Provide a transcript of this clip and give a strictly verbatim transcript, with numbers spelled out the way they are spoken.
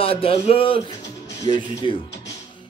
Got the look. Yes, you do.